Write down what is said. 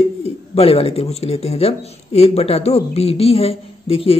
बड़े वाले त्रिभुज के लेते हैं जब 1/2 BD है। देखिए।